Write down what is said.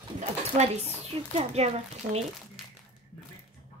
La toile est super bien imprimée.